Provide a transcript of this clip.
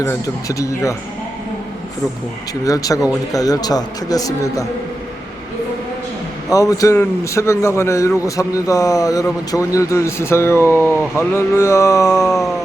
좀 드리기가 그렇고 지금 열차가 오니까 열차 타겠습니다. 아무튼 새벽 나그네 이러고 삽니다. 여러분 좋은 일들 있으세요. 할렐루야.